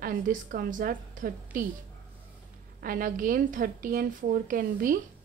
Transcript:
and this comes at 30, and again 30 and 4 can be